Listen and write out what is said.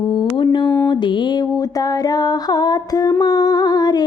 નો દેવું તારા હાથ મારે.